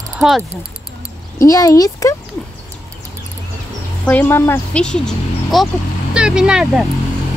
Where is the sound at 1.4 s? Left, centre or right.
Centre.